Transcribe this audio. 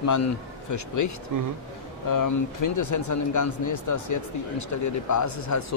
Man verspricht. Quintessenz an dem Ganzen ist, dass jetzt die installierte Basis halt so